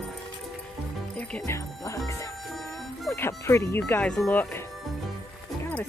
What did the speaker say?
They're getting out of the bugs. Look how pretty you guys look. I gotta